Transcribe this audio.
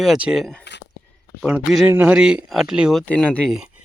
છે, પણ ગ્રીનરી આટલી હોતી નથી.